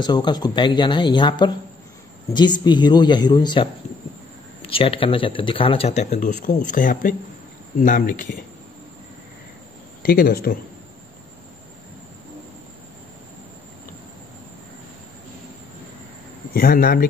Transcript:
होगा उसको बैक जाना है। यहाँ पर जिस भी हीरो या हीरोइन से आप चैट करना चाहते हैं, दिखाना चाहते हैं अपने दोस्त को, उसका यहाँ पे नाम लिखिए। ठीक है दोस्तों, यहाँ नाम लिख।